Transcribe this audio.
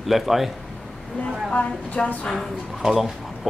Left eye? Left eye just only. How long?